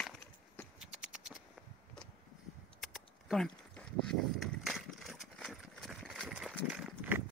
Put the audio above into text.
Go on.